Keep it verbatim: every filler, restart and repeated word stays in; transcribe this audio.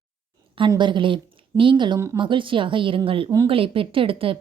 அன்பர்களே, நீங்களும் மகிழ்ச்சியாக இருங்கள். உங்களை பெற்றெடுத்த.